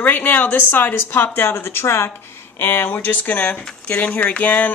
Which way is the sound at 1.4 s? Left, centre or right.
Left.